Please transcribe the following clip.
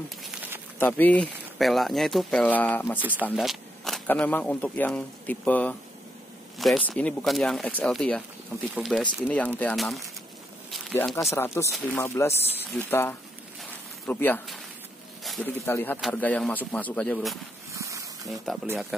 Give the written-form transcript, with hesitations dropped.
Tapi pelaknya itu pelak masih standar. Kan memang untuk yang tipe base ini bukan yang XLT ya, yang tipe base ini yang T6 di angka 115 juta rupiah. Jadi kita lihat harga yang masuk-masuk aja bro. Nih tak perlihatkan.